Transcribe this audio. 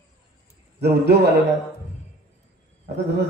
जर उद्योग आले ना, आता धनंजय.